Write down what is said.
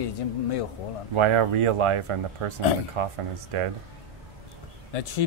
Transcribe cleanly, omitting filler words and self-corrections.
已经没有活了？ Why are we alive and the person in the coffin is dead? 那区。